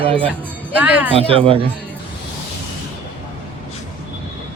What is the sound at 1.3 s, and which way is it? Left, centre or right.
Speech, centre.